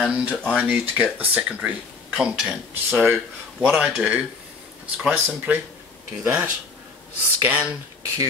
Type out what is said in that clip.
And I need to get the secondary content. So what I do is quite simply do that, scan Q.